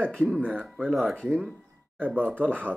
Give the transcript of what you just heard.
Velakin Eba Talha.